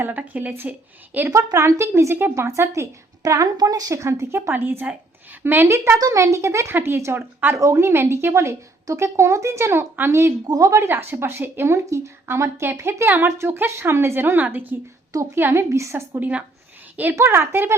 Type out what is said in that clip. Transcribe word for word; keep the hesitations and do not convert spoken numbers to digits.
খেলাটা খেলেছে। এরপর প্রান্তিক নিজেকে বাঁচাতে প্রাণপণে সেখান থেকে পালিয়ে যায়। ম্যান্ডির দাদু ম্যান্ডিকে দেয় ঠাঁটিয়ে চড়, আর অগ্নি ম্যান্ডিকে বলে, তোকে কোনোদিন যেন আমি এই গুহবাড়ির আশেপাশে, এমনকি আমার ক্যাফেতে আমার চোখের সামনে যেন না দেখি, তোকে আমি বিশ্বাস করি না। এরপর রাতের বেলা।